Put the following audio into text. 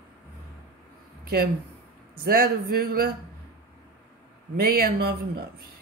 Que é 0,699.